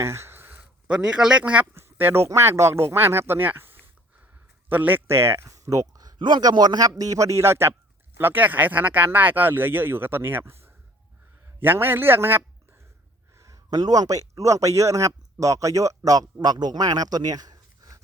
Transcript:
ต้นนี้ก็เล็กนะครับ แต่ดกมากดอกดกมากนะครับต้นเนี้ย ต้นเล็กแต่ดกร่วงกันหมดนะครับ ดีพอดีเราจับเราแก้ไขสถานการณ์ได้ก็เหลือเยอะอยู่กับต้นนี้ครับ ยังไม่ได้เลือกนะครับ มันร่วงไปเยอะนะครับ ดอกก็เยอะดอกดกมากนะครับต้นนี้